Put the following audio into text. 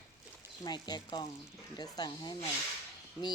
ใหม่แกะกล่อง เดี๋ยวสั่งให้ใหม่ มี